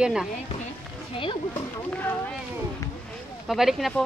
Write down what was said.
Yun na. Pabalik na po.